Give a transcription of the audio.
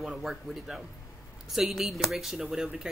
Want to work with it though. So you need direction or whatever the case.